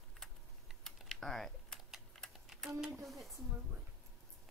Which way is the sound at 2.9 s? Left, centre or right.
Centre.